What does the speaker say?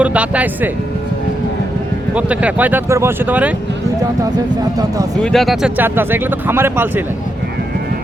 গরু দাঁতে আসছে প্রত্যেকটা। কয় দাঁত করে বয়স হতে পারে? দুই দাঁত আছে, চার দাঁত আছে। দুই দাঁত আছে, চার দাঁত আছে। এগুলো তো খামারে পালছিলেন।